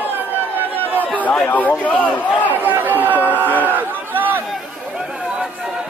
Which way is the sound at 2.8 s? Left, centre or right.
Right.